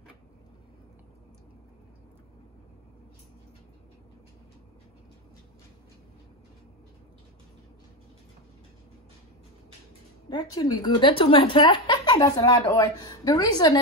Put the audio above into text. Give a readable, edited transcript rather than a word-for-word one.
That should be good. That's too much. That's a lot of oil. The reason.